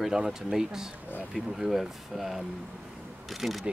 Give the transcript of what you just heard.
Great honour to meet people who have defended their